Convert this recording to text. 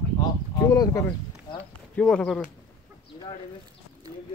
क्यों बोला ऐसा कर रहे? क्यों ऐसा कर रहे?